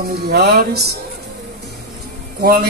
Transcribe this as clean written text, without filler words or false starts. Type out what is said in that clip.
Familiares, com a